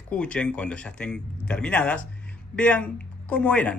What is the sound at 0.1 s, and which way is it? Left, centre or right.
Speech, centre.